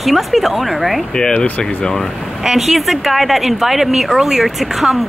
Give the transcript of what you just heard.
He must be the owner, right? Yeah, it looks like he's the owner. And he's the guy that invited me earlier to come